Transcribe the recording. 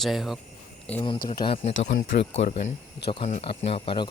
যাই হোক, এই মন্ত্রটা আপনি তখন প্রয়োগ করবেন যখন আপনি অপারগ।